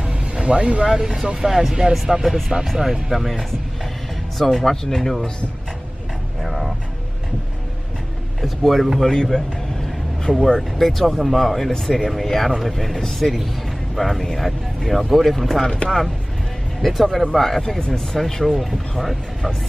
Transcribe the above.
Why are you riding so fast? You gotta stop at the stop sign, dumbass. So watching the news, you know, it's bored before leaving for work. They talking about in the city. I mean, yeah, I don't live in the city, but I mean, I go there from time to time. They're talking about, I think it's in Central Park or